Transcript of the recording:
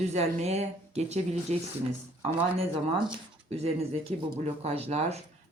Düzelmeye geçebileceksiniz. Ama ne zaman? Üzerinizdeki bu blokajlar,